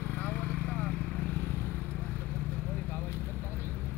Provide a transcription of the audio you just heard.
Bawal ito. Uy, bawal ito.